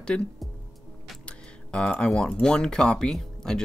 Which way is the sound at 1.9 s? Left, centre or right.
Centre.